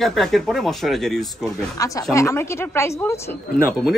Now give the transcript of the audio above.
প্যাকের পরে moisturiser use করবেন। আচ্ছা, আমরা কি এটার প্রাইস বলেছি? না।